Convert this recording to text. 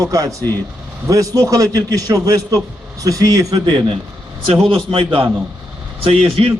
Провокації. Ви слухали тільки що виступ Софії Федини. Це голос Майдану. Це є жінка.